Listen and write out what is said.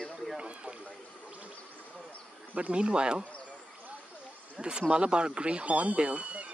But meanwhile, this Malabar grey hornbill